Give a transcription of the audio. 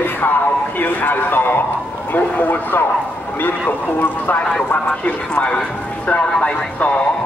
ខោខៀវអាវស មួកមូលស មានកំពូលខ្សែក្រវ៉ាត់ឈាមខ្មៅ ស្រោមដៃស។